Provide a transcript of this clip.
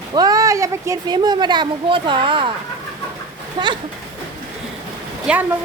ว้าอย่าไปกินฝีมือมาดามหมูโพเถอะ ย่านมา